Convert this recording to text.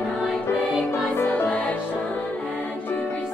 I'd make my selection and you'd